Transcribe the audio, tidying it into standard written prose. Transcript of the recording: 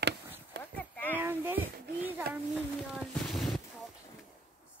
Look at that. And these are Minion volcanoes.